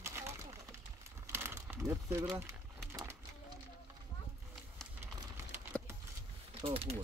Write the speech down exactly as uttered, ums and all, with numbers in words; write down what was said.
یه سبره. خوبه.